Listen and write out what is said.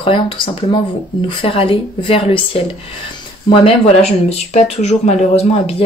Croyants tout simplement nous faire aller vers le ciel. Moi-même, voilà, je ne me suis pas toujours malheureusement habillée.